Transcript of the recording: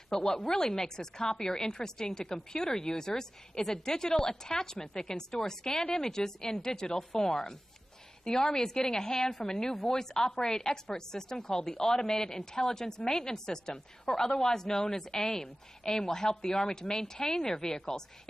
But what really makes this copier interesting to computer users is a digital attachment that can store scanned images in digital form. The Army is getting a hand from a new voice-operated expert system called the Automated Intelligence Maintenance System, or otherwise known as AIM. AIM will help the Army to maintain their vehicles.